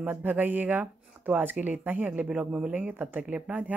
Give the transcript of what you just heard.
मत भगाइएगा। तो आज के लिए इतना ही, अगले ब्लॉग में मिलेंगे, तब तक के लिए अपना ध्यान।